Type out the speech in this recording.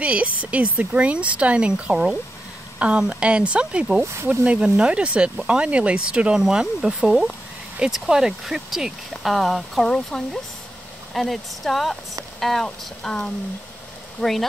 This is the green staining coral, and some people wouldn't even notice it. I nearly stood on one before. It's quite a cryptic coral fungus, and it starts out greener.